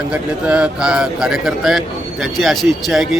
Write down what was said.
संघटनेचा कार्यकर्ता आहे. त्यांची अशी इच्छा आहे की.